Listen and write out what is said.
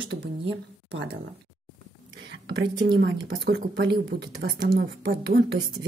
Чтобы не падало. Обратите внимание, поскольку полив будет в основном в поддон, то есть в